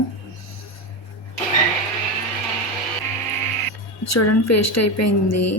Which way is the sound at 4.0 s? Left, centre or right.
Left.